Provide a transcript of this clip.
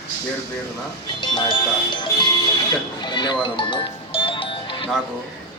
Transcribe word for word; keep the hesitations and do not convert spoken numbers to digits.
పేరు పేరున నా యొక్క ధన్యవాదములు. నాకు.